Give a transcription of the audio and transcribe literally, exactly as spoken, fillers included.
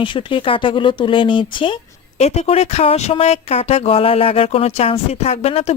শুটকির কাঁটাগুলো তুলে নিচ্ছি, এতে করে খাওয়ার সময় কাঁটা গলা লাগার কোনো চান্সই থাকবে না। তো।